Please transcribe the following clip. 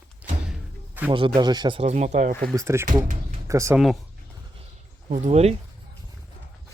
Може, даже сейчас размотаю по быстрячку косану в дворі.